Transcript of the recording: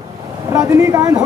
Rajinikanth.